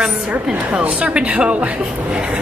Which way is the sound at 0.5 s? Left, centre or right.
Centre.